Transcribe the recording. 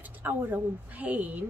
Our own pain.